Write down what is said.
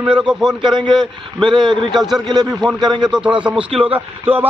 मेरे को फ़ोन करेंगे, मेरे एग्रीकल्चर के लिए भी फ़ोन करेंगे तो थोड़ा सा मुश्किल होगा। तो अब।